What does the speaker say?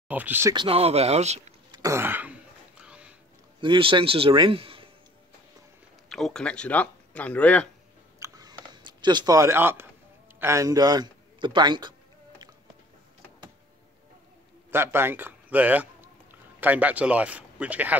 After 6.5 hours, the new sensors are in, all connected up under here. Just fired it up, and the bank, that bank there, came back to life, which it hasn't.